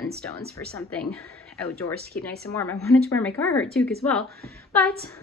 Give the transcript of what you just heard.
Stones for something outdoors to keep nice and warm. I wanted to wear my Carhartt toque as well, but